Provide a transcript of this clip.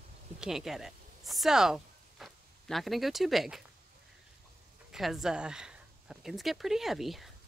He can't get it. So, not gonna go too big because pumpkins get pretty heavy.